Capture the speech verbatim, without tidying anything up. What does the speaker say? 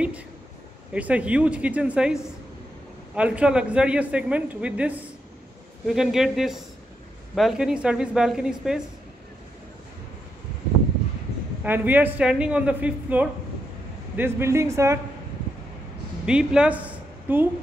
It's a huge kitchen size, ultra luxurious segment. With this, you can get this balcony, service balcony space. And we are standing on the fifth floor. These buildings are B plus two.